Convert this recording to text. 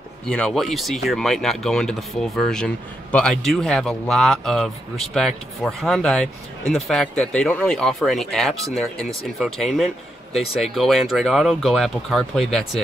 You know, what you see here might not go into the full version, but I do have a lot of respect for Hyundai in the fact that they don't really offer any apps in this infotainment. They say go Android Auto, go Apple CarPlay, that's it.